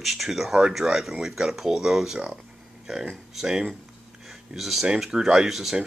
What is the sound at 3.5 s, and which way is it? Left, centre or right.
Speech, centre.